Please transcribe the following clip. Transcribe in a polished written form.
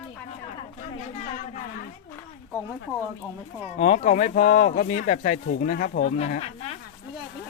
กล่องไม่พอกล่องไม่พอ อ๋อกล่องไม่พอก็มีแบบใส่ถุงนะครับผมนะฮะ ไม่ใช่ไม่ใช่